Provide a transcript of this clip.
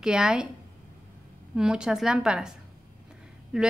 Que hay muchas lámparas.